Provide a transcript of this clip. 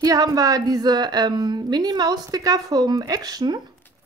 Hier haben wir diese Minnie-Maus-Sticker vom Action.